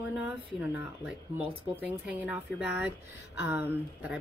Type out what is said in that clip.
enough, you know, not like multiple things hanging off your bag, that I